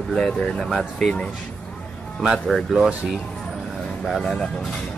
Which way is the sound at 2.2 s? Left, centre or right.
Centre.